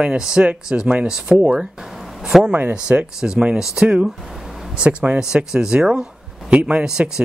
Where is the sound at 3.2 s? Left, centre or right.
Centre.